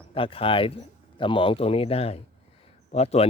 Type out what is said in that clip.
ถ้าคลายสมองตรงนี้ได้ เพราะส่วน